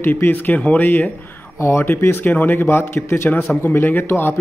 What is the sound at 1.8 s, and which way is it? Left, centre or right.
Speech, left.